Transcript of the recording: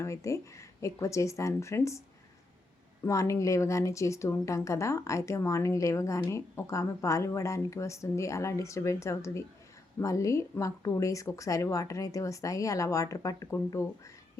అయితే ఎక్కువ చేస్తాను ఫ్రెండ్స్. మార్నింగ్ లేవగానే చేస్తూ ఉంటాం కదా, అయితే మార్నింగ్ లేవగానే ఒక ఆమె పాలు ఇవ్వడానికి వస్తుంది, అలా డిస్టర్బెన్స్ అవుతుంది. మళ్ళీ మాకు 2 డేస్కి ఒకసారి వాటర్ అయితే వస్తాయి. అలా వాటర్ పట్టుకుంటూ.